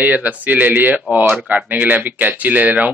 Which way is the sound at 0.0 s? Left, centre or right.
Right.